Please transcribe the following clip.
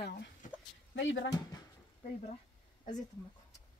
بری برا. بری برا. اذیت مکن.